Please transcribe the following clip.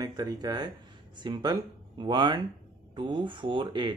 एक तरीका है सिंपल 1 2 4 8।